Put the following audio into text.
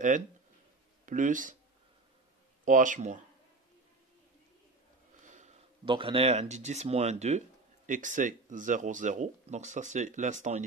N plus OH moins. Donc هنايا عندي 10 moins 2 excès 0 0. Donc ça, c'est l'instant.